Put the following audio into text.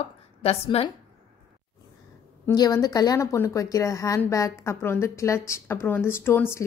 தஸ்மன். இங்கே வந்து கல்யாண பொண்ணுக்கு வைக்கிற ஹேண்ட்பேக், அப்புறம் வந்து கிளச், அப்புறம் வந்து ஸ்டோன்.